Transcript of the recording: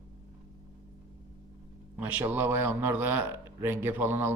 Maşallah bayağı onlar da renge falan almış.